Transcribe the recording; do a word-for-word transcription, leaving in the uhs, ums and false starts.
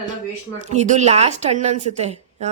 Waste ಮಾಡ್ಕೊಂಡು. ಇದು last ಹಣ್ಣು ಅನ್ಸುತ್ತೆ.